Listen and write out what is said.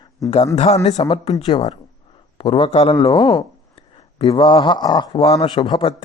గంధాన్ని సమర్పించేవారు. పూర్వకాలంలో వివాహ ఆహ్వాన శుభపత్రిక.